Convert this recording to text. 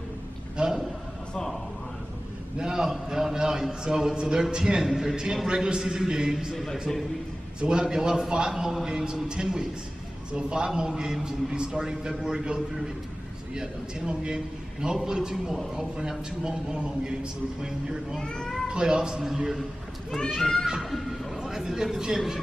Huh? I saw it online or something. No. So there are 10. There are 10 regular season games. So it's like 10 weeks? So we'll have 5 home games in 10 weeks. So 5 home games, and we'll be starting February, go through. So yeah, no, 10 home games, and hopefully 2 more. Hopefully have 2 home, 1 home games. So we're playing here at home for playoffs and then here for the championship. If the championship.